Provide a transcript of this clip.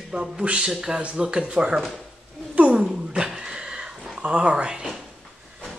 Babushka is looking for her food. Alrighty.